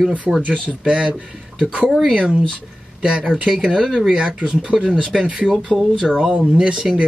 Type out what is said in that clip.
Unit 4 just as bad. The coriums that are taken out of the reactors and put in the spent fuel pools are all missing. They